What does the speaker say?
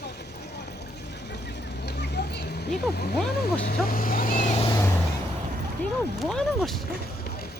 이거 뭐 하는 것이죠? 이거 뭐 하는 것이죠?